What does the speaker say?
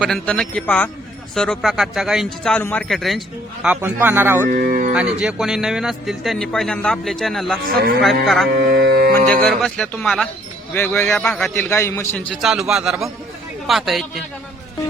पर्यंत नक्की पहा. सर्व प्रकारच्या गायींची चालू मार्केट रेंज आपण पाहणार आहोत आणि जे कोणी नवीन असतील त्यांनी पहिल्यांदा आपल्या चॅनलला सबस्क्राईब करा, म्हणजे घर बसल्या तुम्हाला वेगवेगळ्या भागातील गाई म्हशींचे चालू बाजारभाव पाहता येतील.